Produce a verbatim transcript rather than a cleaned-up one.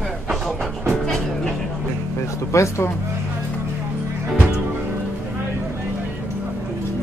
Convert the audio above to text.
Pesto, pesto.